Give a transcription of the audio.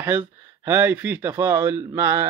لاحظ هاي فيه تفاعل مع.